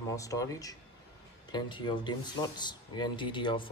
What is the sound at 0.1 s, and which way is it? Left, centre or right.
Speech, centre.